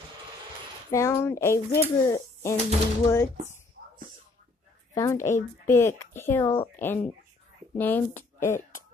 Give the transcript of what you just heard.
Found a river in the woods. Found a big hill and named it.